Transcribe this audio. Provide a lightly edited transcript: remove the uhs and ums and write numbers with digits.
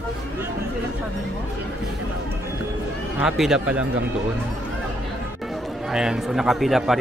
Mga pila pa lang hanggang doon. Ayan, so nakapila pa rin.